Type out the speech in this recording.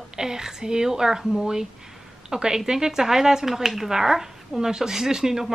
Echt heel erg mooi. Oké, ik denk dat ik de highlighter nog even bewaar. Ondanks dat hij dus nu nog maar